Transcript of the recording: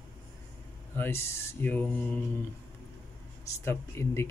Is yung stop indicator.